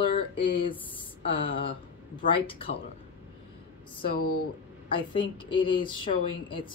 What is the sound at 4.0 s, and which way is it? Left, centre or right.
Speech, left.